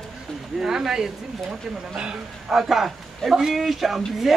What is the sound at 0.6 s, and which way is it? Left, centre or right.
A man's voice, centre.